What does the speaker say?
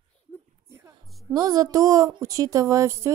Но зато, учитывая все